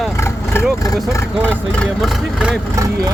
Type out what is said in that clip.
Широко, високі колеса є, мости крепкі є.